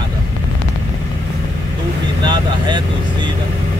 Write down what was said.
Turbinada, reduzida.